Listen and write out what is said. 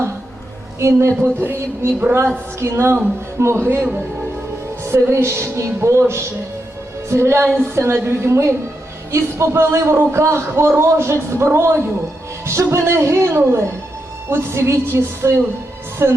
І не потрібні братські нам могили. Всевишній Боже, зглянься над людьми і спопели в руках ворожих зброю, щоби не гинули у цвіті сил сини.